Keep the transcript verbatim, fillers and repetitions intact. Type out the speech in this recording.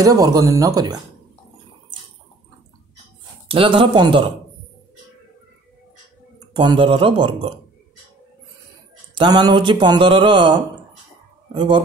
ବର୍ଗ ନିର୍ଣ୍ଣୟ କରିବା। ହେଲା ଧର ପନ୍ଦର, ପନ୍ଦରର ବର୍ଗ, ତା ମାନେ ହେଉଛି ପନ୍ଦରର।